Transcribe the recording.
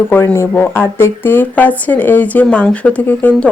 করে নেব। আর দেখতেই পাচ্ছেন এই যে মাংস থেকে কিন্তু